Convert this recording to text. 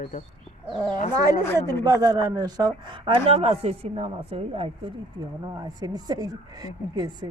না আইলে সেদিন বাজার আনে সব আর নাম আছে, সিনাম আছে, ওই আইতো রীতি হনো আসে নি গেছে।